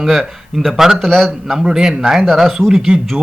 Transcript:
இந்த படத்துல நம்மளுடைய நயன்தாரா சூரிக்கு.